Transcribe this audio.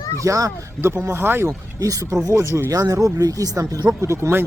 Я допомагаю і супроводжую. Я не роблю якісь там підробку документів.